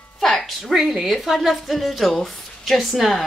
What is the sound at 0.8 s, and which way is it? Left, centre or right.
A woman's voice, centre.